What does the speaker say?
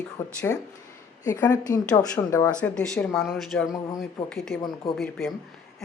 হচ্ছে, এখানে তিনটে অপশন দেওয়া আছে, দেশের মানুষ, জন্মভূমি, প্রকৃতি এবং গভীর প্রেম।